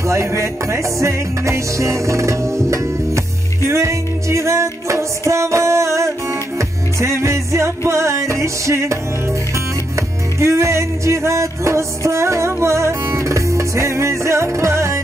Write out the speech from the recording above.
Kaybetmezsen neşe. Güven Cihat ustama, temiz yapar işi. Güven Cihat ustama, temiz yapar.